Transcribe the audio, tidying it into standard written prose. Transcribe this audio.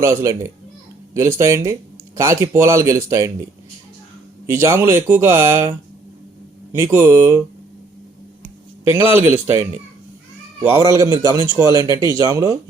రాసులండి గెలుస్తాయండి. కాకి పోలాలు గెలుస్తాయండి. ఈ జాములో ఎక్కువగా మీకు పింగళాలు గెలుస్తాయండి. ఓవరాల్గా మీరు గమనించుకోవాలి ఏంటంటే ఈ జాములో.